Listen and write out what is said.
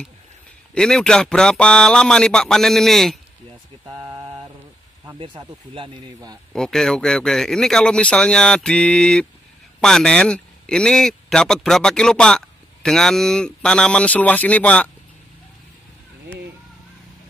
Ini udah berapa lama nih, Pak, panen ini? Ya, sekitar hampir satu bulan ini, Pak. Oke. Ini kalau misalnya dipanen, ini dapat berapa kilo, Pak? Dengan tanaman seluas ini, Pak? Ini.